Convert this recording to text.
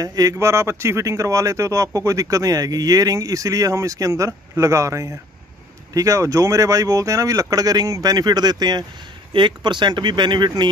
एक बार आप अच्छी फिटिंग करवा लेते हो तो आपको कोई दिक्कत नहीं आएगी। ये रिंग इसलिए हम इसके अंदर लगा रहे हैं, ठीक है। और जो मेरे भाई बोलते हैं ना भी लक्कड़ के रिंग बेनिफिट देते हैं, 1% भी बेनिफिट नहीं।